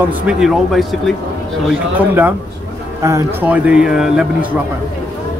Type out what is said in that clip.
On Smithy Road basically, so you can come down and try the Lebanese wrapper.